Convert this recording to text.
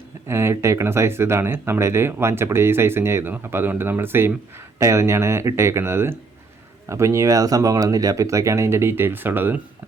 ഇട്ടേക്കുന്ന size ഇതാണ്. നമ്മുടെ കയ്യിൽ വാങ്ങിച്ചപ്പോൾ ഈ സൈസ് തന്നെയായിരുന്നു. അപ്പോൾ അതുകൊണ്ട് നമ്മൾ സെയിം ടയർ തന്നെയാണ് ഇട്ടേക്കുന്നത്. അപ്പോൾ ഇനി വേറെ സംഭവങ്ങളൊന്നും ഇല്ല. അപ്പോൾ ഇത്രയൊക്കെയാണ് ഇതിന്റെ ഡീറ്റെയിൽസ് ഉള്ളത്.